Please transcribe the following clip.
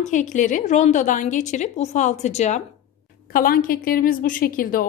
Kekleri rondodan geçirip ufaltacağım. Kalan keklerimiz bu şekilde.